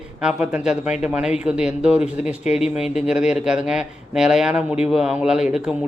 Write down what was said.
45வது point, மனைவிக்கு வந்து எந்த ஒரு விஷயத்துலையும் ஸ்டேடி மைண்டுங்கிறதே இருக்காதுங்க. நிலையான முடிவு அவங்களால எடுக்க முடியும்.